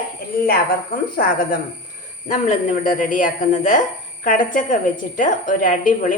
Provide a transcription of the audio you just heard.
എല്ലാവർക്കും സ്വാഗതം. നമ്മളിന്നിവിടെ റെഡിയാക്കുന്നത് കടച്ചക്ക വെച്ചിട്ട് ഒരു അടിപൊളി.